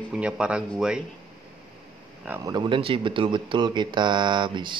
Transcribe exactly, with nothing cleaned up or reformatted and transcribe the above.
Punya Paraguay. Nah, mudah-mudahan sih betul-betul kita bisa.